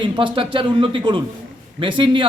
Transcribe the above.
Infrastructure উন্নতি করুন, machine নিয়ে।